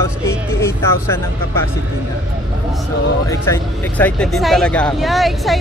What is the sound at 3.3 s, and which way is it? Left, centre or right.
Speech, centre.